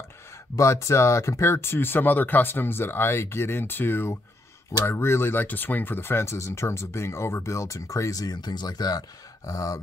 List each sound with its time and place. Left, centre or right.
0.6 s speech: left